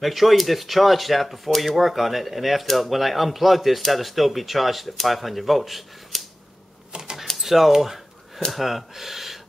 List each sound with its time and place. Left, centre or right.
0.0 s speech: centre
6.9 s typing: centre
7.2 s speech: centre